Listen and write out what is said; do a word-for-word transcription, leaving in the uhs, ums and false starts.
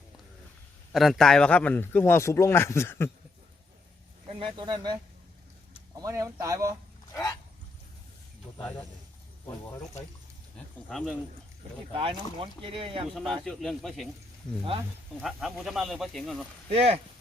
อันนั้นตายวะครับมันคือหัวสุบลงน้ำ นั่นไหมตัวนั่นไหมเอามาเนี่ยมันตายบ่ ต้องถามเรื่อง มันที่ตายน้ำหวนเกี้ยได้ยัง ผู้ชำนาญเรื่องปลาเข็ง ฮะ ต้องถามผู้ชำนาญเรื่องปลาเข็งก่อนเนาะ เด้